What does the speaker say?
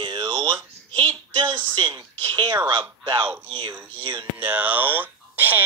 He doesn't care about you, you know.